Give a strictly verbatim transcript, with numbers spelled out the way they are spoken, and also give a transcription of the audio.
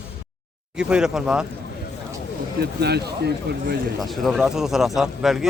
I po ile pan ma? Po piętnaście i po dwadzieścia. piętnaście, dobra, a co to za rasa? Belgii?